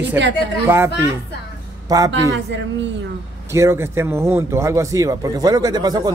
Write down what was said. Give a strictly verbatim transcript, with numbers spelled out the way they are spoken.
Dice, papi, papi, vas a ser mío. Quiero que estemos juntos, algo así va, porque fue lo que te pasó con